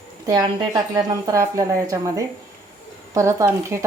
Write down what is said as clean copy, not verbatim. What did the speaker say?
ते अंडे टाकल्यानंतर आपल्याला याच्यामध्ये परत आणखी.